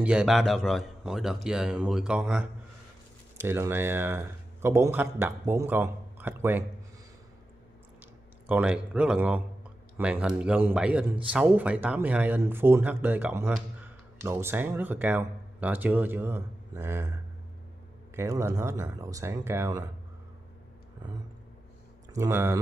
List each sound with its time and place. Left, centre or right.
0.0 s a man's voice: centre
8.0 s a man's voice: centre
22.1 s speech: centre